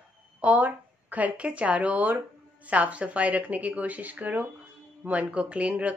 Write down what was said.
और घर के चारों ओर साफ सफाई रखने की कोशिश करो, मन को क्लीन रखो।